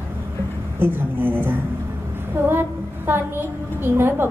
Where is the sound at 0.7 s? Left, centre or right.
Right.